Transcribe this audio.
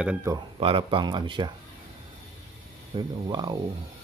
Ganito, para pang ano siya. Ayun, wow.